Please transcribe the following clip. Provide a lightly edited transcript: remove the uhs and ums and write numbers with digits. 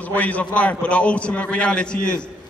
Ways of life, but the ultimate reality is